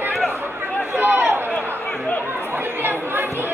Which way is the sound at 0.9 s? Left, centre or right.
Right.